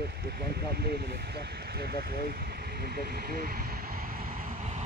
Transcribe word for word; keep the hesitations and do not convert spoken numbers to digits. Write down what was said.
With one company, and then it fucked back road, and then back and forth.